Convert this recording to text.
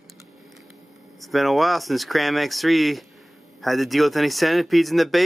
It's been a while since Cram X3 had to deal with any centipedes in the